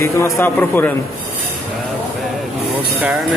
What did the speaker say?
Que nós estava procurando? Arroz, carne.